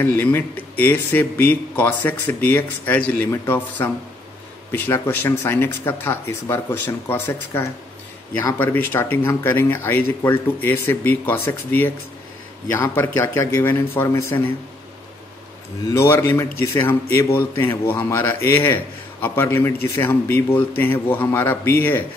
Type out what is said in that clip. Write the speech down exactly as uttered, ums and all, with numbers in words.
Limit a से b cos x d x as limit of sum. पिछला question sine x का था, इस बार question cos x का है। यहाँ पर भी स्टार्टिंग हम करेंगे I is equal to a से b cos x d x. यहाँ पर क्या क्या गिवन इंफॉर्मेशन है, लोअर लिमिट जिसे हम ए बोलते हैं वो हमारा ए है, अपर लिमिट जिसे हम बी बोलते हैं वो हमारा बी है।